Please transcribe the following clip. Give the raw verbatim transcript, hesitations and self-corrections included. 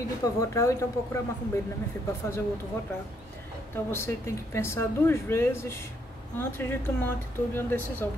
Pedir para votar ou então procurar macumbeiro, né, minha filha, para fazer o outro votar. Então você tem que pensar duas vezes antes de tomar uma atitude e uma decisão.